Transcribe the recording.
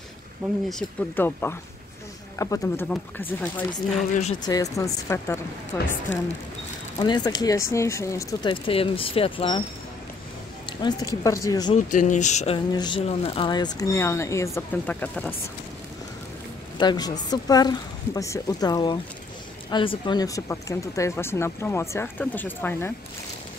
Bo mnie się podoba. A potem będę Wam pokazywać, co jest. Nie uwierzycie, jest ten sweter. To jest ten. On jest taki jaśniejszy niż tutaj w tym świetle. On jest taki bardziej żółty niż zielony, ale jest genialny i jest za piątaka teraz. Także super, bo się udało. Ale zupełnie przypadkiem tutaj jest właśnie na promocjach. Ten też jest fajny.